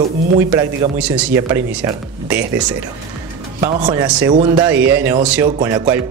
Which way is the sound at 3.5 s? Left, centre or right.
Centre.